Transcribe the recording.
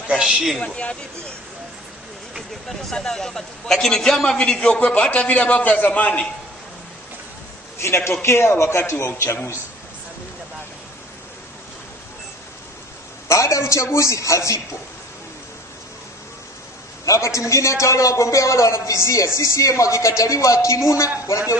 Kashindwa. Lakini vyama vilivyokuwepo hata vile ambavyo vya zamani vinatokea wakati wa uchaguzi. Baada ya uchaguzi havipo. Na wakati mwingine hata wale wagombea wale wanavizia CCM akikataliwa akinuna wanaambia.